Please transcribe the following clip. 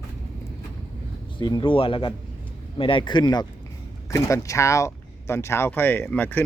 ซีลรั่วแล้วก็ ไม่ได้ขึ้นหรอก ขึ้นตอนเช้า ตอนเช้าค่อยมาขึ้น